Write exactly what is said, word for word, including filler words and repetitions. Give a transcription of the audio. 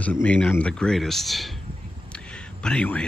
Doesn't mean I'm the greatest. But anyway,